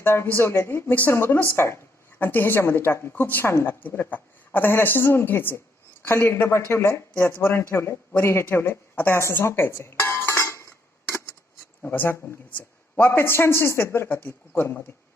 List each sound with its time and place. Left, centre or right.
0.0 s a woman's voice: left
2.1 s a woman's voice: left
9.2 s dishes: left
11.8 s a woman's voice: left